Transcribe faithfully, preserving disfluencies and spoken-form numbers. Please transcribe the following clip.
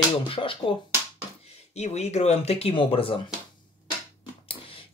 Даем шашку и выигрываем таким образом.